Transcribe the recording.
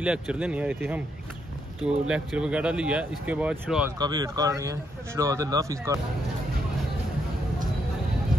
Lecture लेने आए थे हम, तो लेक्चर वगैरह लिया। इसके बाद शराज का वेट कर रहे हैं। शराज अल्लाह हाफिज़ का।